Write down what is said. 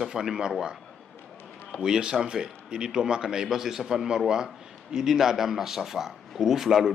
Safa ni Marwa, o ye sanfɛ. I di tɔma ka na, i ba se Safa ni Marwa, i di n'a damina Safa kuru fila lo.